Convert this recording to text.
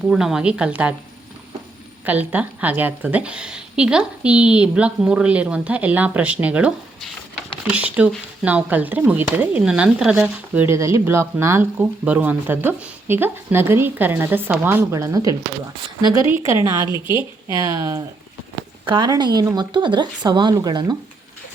ಪೂರ್ಣವಾಗಿ ಕಲ್ತ ಹಾಗೆ ಆಗ್ತದೆ. ಈಗ ಈ ಬ್ಲಾಕ್ 3ರಲ್ಲಿರುವಂಥ ಎಲ್ಲ ಪ್ರಶ್ನೆಗಳು ಇಷ್ಟು ನಾವು ಕಲಿತ್ರೆ ಮುಗೀತದೆ. ಇನ್ನು ನಂತರದ ವಿಡಿಯೋದಲ್ಲಿ ಬ್ಲಾಕ್ 4 ಬರುವಂಥದ್ದು. ಈಗ ನಗರೀಕರಣದ ಸವಾಲುಗಳನ್ನು ತಿಳ್ಕೊಳ್ಳುವ. ನಗರೀಕರಣ ಆಗಲಿಕ್ಕೆ ಕಾರಣ ಏನು ಮತ್ತು ಅದರ ಸವಾಲುಗಳನ್ನು.